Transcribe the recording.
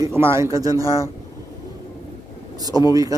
Kumain ka dyan ha. Umuwi ka.